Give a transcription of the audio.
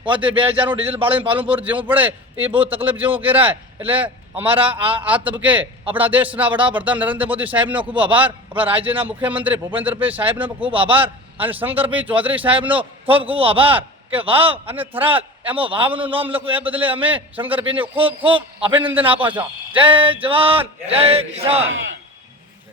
પોતે 2000નું ડીઝલ બાળીને પાલનપુર જવું પડે એ બહુ તકલીફ જેવું કહેવાય. એટલે અમારા આ તબક્કે આપણા દેશના વડાપ્રધાન નરેન્દ્ર મોદી સાહેબનો ખૂબ આભાર, આપણા રાજ્યના મુખ્યમંત્રી ભૂપેન્દ્રભાઈ સાહેબનો ખૂબ આભાર અને શંકરભાઈ ચૌધરી સાહેબનો ખૂબ ખૂબ આભાર કે વાવ અને થરાદ એમાં વાવનું નામ લખવું એ બદલે અમે શંકરભાઈને ખૂબ ખૂબ અભિનંદન આપો છો. જય જવાન, જય કિસાન.